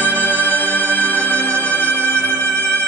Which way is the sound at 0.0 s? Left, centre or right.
Left.